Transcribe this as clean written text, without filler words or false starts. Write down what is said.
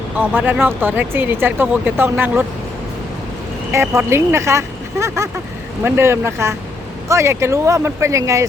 ออกมาด้านนอกต่อแท็กซี่ดิฉันก็คงจะต้องนั่งรถ Airport Link นะคะ เหมือนเดิมนะคะ ก็อยากจะรู้ว่ามันเป็นยังไง